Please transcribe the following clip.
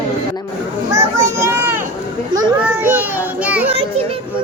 का नाही, म्हणजे रोज असं का नाही, पण भेटतं. आज.